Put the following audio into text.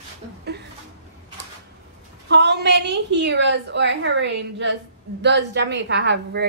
How many heroes or heroines does Jamaica have